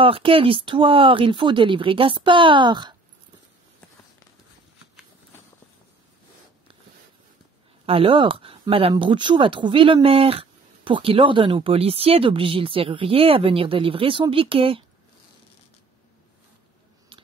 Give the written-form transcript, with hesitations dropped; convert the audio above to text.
Quelle histoire! Il faut délivrer Gaspard. Alors, Madame Brouchou va trouver le maire, pour qu'il ordonne au policier d'obliger le serrurier à venir délivrer son briquet.